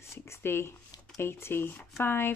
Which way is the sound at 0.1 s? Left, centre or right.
Left.